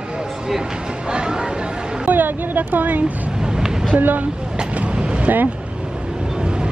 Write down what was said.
Kuya, give me the coins. Tulong. Okay.